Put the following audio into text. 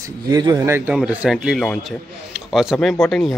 ये जो है ना एकदम रिसेंटली लॉन्च है। और सबसे इम्पोर्टेंट।